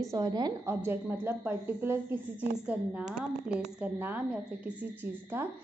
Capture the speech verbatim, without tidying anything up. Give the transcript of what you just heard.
Or an object, मतलब particular किसी चीज़ का नाम, प्लेस का नाम या फिर किसी चीज़ का।